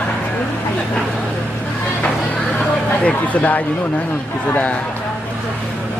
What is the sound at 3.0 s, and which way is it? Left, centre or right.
Speech, left.